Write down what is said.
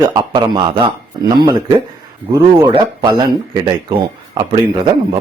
அப்புறமா தான் நம்மளுக்கு குருவோட பலன் கிடைக்கும் அப்படின்றத நம்ம.